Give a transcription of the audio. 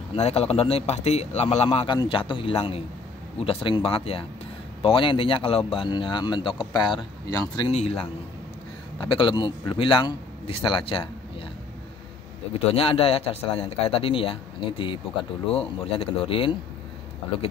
Nanti kalau kendor nih pasti lama-lama akan jatuh hilang nih. Udah sering banget ya. Pokoknya intinya kalau bannya mentok ke per, yang sering nih hilang. Tapi kalau belum hilang, di setel aja ya. Videonya ada ya cara setelannya. Kayak tadi nih ya. Ini dibuka dulu, murnya dikendorin, lalu